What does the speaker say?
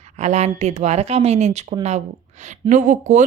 అలాంటి ద్వారకామాయిని ఎంచుకున్నావు. నువ్వు.